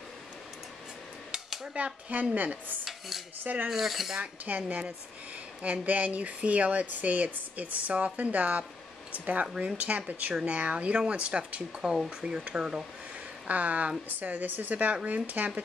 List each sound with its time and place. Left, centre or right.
1.7 s speech: centre
2.3 s speech: right
3.7 s filing: centre
4.2 s speech: right
11.8 s speech: centre
13.5 s speech: right